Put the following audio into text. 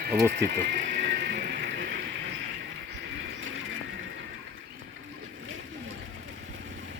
অবস্থিত।